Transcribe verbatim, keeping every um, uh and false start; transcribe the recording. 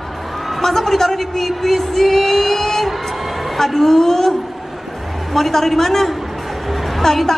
Masa mau ditaruh di pipi sih? Aduh, mau ditaruh di mana? Tadi.